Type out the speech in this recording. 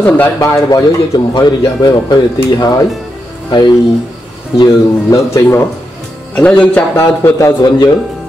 សណ្តែកបាយរបស់យើងយើងចំហុយរយៈពេល20នាទីហើយ ហើយយើងលើកចេញមក។ ឥឡូវយើងចាប់ដើមធ្វើតៅស្រន់យើង។